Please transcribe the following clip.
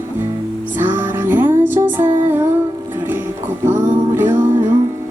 사랑해주세요. 그리고 버려요.